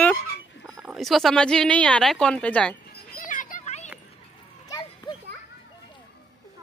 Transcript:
इसको समझ ही नहीं आ रहा है कौन पे जाए।